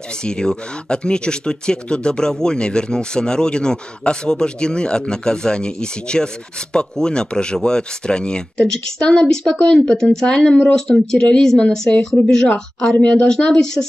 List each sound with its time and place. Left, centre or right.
0.2 s speech: centre